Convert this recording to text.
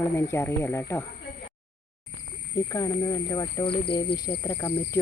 എനിക്കറിയില്ല കേട്ടോ. ഈ കാണുന്നത് എന്റെ വട്ടോളി ദേവീക്ഷേത്ര കമ്മിറ്റി.